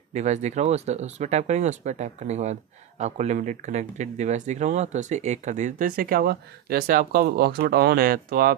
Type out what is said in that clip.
Device दिख रहा होगा उस पर टैप करेंगे। उस पर टैप करने के बाद आपको limited connected device दिख रहा होगा, तो इसे एक कर दीजिए। तो इससे क्या होगा, जैसे आपका हॉटस्पॉट ऑन है तो आप।